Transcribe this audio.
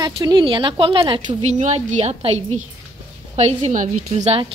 Na tu nini, anakuanga na tuvinywaji hapa hivi kwa hizi mavitu zake.